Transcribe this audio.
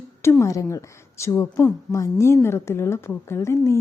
ചുറ്റും മരങ്ങൾ, ചുവപ്പും മഞ്ഞയും നിറത്തിലുള്ള പൂക്കളുടെ.